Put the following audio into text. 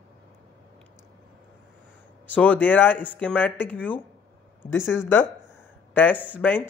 So there are schematic view. This is the test bench.